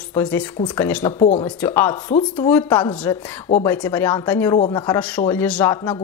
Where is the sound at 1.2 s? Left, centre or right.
Left.